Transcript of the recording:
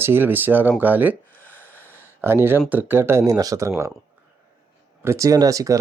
രാശിയിൽ വിശാഖം കാല്, അനിഴം, തൃക്കേട്ട എന്നീ നക്ഷത്രങ്ങളാണ്. വൃശ്ചികം രാശിക്കാർ.